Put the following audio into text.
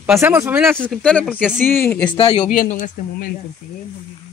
Pasemos, familia, suscriptores, porque sí está lloviendo en este momento.